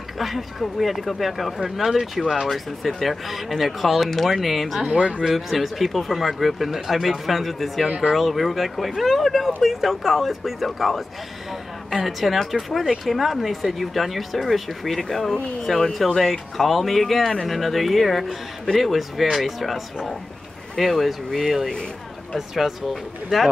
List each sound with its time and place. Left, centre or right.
0.2 s speech: centre
4.8 s speech: right
5.2 s speech: centre
22.6 s speech: centre